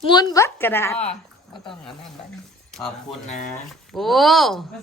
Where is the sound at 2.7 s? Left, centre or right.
Centre.